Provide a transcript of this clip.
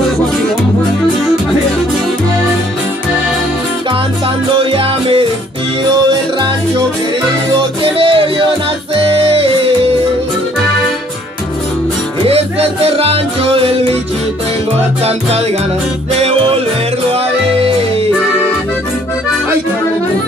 Cantando ya me despido del rancho querido que me vio nacer. Es este rancho del Bichi, tengo tantas ganas de volverlo a ver. Ay, cabrón.